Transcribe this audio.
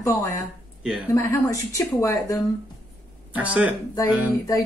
Buyer. Yeah. No matter how much you chip away at them, that's it. They